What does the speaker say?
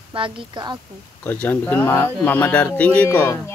Bagi ke aku. Kau jangan bikin mama darah tinggi kok.